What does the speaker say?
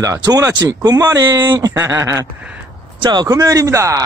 좋은 아침, good morning. 자, 금요일입니다.